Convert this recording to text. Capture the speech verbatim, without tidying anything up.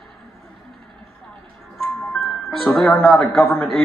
So they are not a government.